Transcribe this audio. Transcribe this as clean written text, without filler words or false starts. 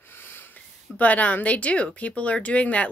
But they do. People are doing that.